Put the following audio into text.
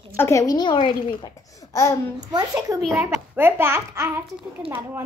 Okay, we need already repick. One sec, we'll be right back. We're back. I have to pick another one.